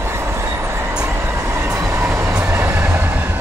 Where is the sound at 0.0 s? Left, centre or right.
Right.